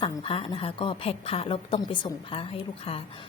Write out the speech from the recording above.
สั่งพระนะคะ ก็แพ็คพระแล้วต้องไปส่งพระให้ลูกค้า